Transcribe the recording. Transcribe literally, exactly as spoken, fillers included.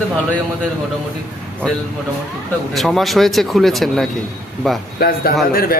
ভালোই আমাদের মোটামুটি সেল মোটামুটি টুকটাক উঠে। ছ মাস হয়েছে খুলেছেন নাকি? বাহ, প্লাস ভালো। দাদাদের।